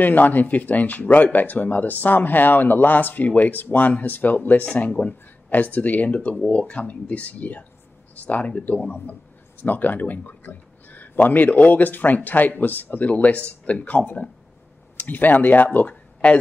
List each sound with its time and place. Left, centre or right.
0.0 s speech: left